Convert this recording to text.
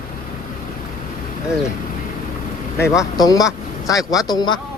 เออ ได้ปะตรงปะซ้ายขวาตรงปะ